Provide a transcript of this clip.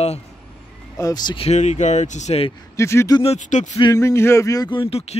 of security guards to say, if you do not stop filming here, we are going to kill.